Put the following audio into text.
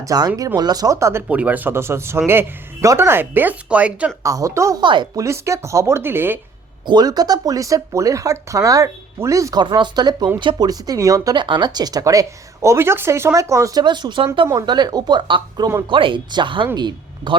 জাহাঙ্গীর মোল্লা সহ তাদের পরিবারের সদস্যদের সঙ্গে। ঘটনায় বেশ কয়েকজন আহত হয়। পুলিশকে খবর দিলে কলকাতা পুলিশের পোলেরহাট থানার পুলিশ ঘটনাস্থলে পৌঁছে পরিস্থিতি নিয়ন্ত্রণে আনার চেষ্টা করে। অভিযোগ, সেই সময় কনস্টেবল সুশান্ত মণ্ডলের উপর আক্রমণ করে জাহাঙ্গীর।